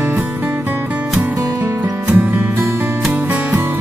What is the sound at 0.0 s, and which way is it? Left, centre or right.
Music, right.